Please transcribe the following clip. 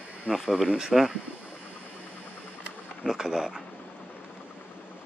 Enough evidence there. Look at that.